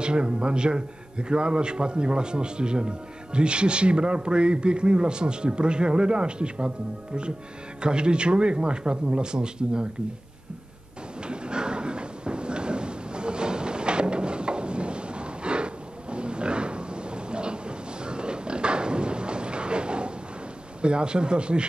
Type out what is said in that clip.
Začne manžel vykládat špatné vlastnosti ženy. Když jsi si ji bral pro její pěkné vlastnosti, proč je hledáš ty špatný? Proč každý člověk má špatné vlastnosti nějaký. Já jsem to slyšel.